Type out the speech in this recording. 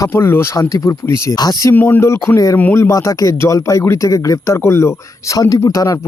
সাফল্য শান্তিপুর পুলিশের। হাসিম মণ্ডল খুনের মূল মাথাকে জলপাইগুড়ি থেকে গ্রেপ্তার করল শান্তিপুর থানার।